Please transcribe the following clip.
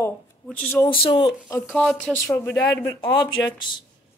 Which is also a contest from inanimate objects.